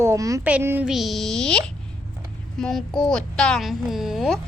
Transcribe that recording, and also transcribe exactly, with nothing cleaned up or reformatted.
มเป็นหวี มงกุฎต่างหู